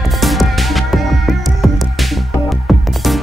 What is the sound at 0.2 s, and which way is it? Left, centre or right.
Music, centre.